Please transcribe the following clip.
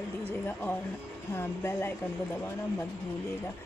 दीजिएगा और हाँ, बेल आइकन को दबाना मत भूलिएगा।